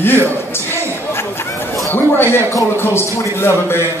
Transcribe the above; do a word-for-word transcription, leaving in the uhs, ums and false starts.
Yeah. Damn. We right here at Cola Coast twenty eleven, man.